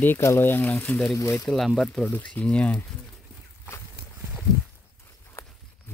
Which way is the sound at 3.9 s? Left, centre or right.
Right.